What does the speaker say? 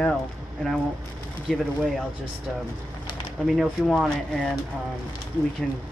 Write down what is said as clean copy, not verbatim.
Know, and I won't give it away. I'll just let me know if you want it, and we can.